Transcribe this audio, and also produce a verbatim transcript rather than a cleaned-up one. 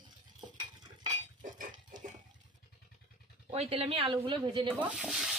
ওই তেলে আমি আলুগুলো ভেজে নেব।